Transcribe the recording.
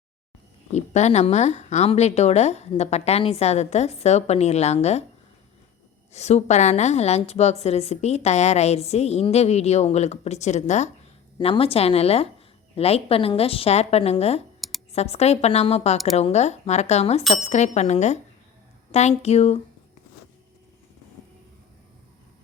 இப்போ நம்ம ஆம்லேட்டோட இந்த பட்டாணி சாதத்தை சர்வ் பண்ணிடலாங்க. சூப்பரான lunch box recipe தயாராகிருச்சு. இந்த வீடியோ உங்களுக்கு பிடிச்சிருந்தா நம்ம சேனலை லைக் பண்ணுங்கள், ஷேர் பண்ணுங்கள். சப்ஸ்கிரைப் பண்ணாமல் பார்க்குறவங்க மறக்காமல் சப்ஸ்கிரைப் பண்ணுங்கள். Thank you.